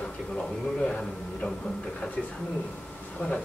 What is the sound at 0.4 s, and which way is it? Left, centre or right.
A man's voice, centre.